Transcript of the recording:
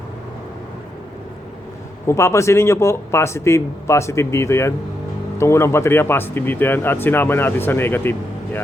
Kung papansinin nyo po, positive, positive dito yan. Itong unang baterya, positive dito yan. At sinama natin sa negative. Yan.